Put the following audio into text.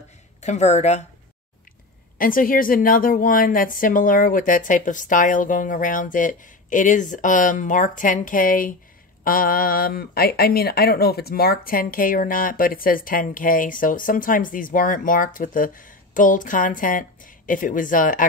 Converta. And so here's another one that's similar with that type of style going around it. It is marked 10K. I mean, I don't know if it's marked 10K or not, but it says 10K. So sometimes these weren't marked with the gold content if it was